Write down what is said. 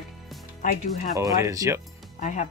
I do have quite a few. Yep. I have.